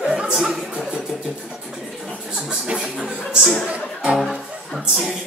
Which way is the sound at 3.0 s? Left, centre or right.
Centre.